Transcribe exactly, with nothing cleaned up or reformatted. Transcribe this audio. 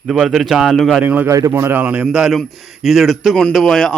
ഇതുപോലത്തെ ഒരു ചാനലും കാര്യങ്ങളൊക്കെ ആയിട്ട് പോണ ഒരാളാണ്. എന്തായാലും ഇതെടുത്ത് കൊണ്ടുപോയ.